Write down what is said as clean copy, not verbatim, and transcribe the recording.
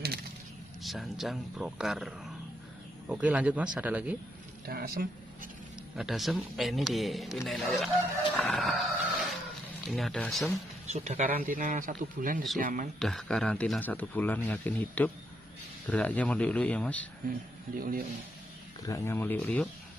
Sancang brokar. Oke, lanjut Mas, ada lagi? Ada asem. Ada asem. Ini dipindahin aja lah. Ini ada asem. Sudah karantina 1 bulan jadi aman. Sudah karantina 1 bulan, yakin hidup. Geraknya meliuk-liuk ya Mas. Meliuk-liuk. Geraknya meliuk-liuk.